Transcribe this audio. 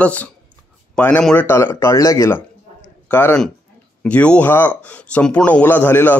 पाण्यामुळे टाळला गेला, कारण गहू हा संपूर्ण ओला झालेला.